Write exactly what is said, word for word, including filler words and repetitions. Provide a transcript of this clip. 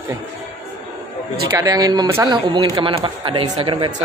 Oke. Jika ada yang ingin memesan, hubungin kemana Pak? Ada Instagram, website?